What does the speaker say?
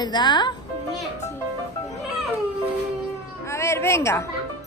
¿Verdad? A ver, venga.